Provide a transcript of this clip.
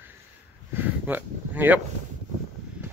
But, yep.